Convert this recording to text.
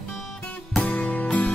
(no speech)